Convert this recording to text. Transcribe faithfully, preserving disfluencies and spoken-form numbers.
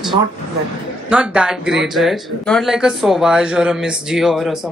Not that. Not that great, right? Not like a Sauvage or a Miss Dior or something.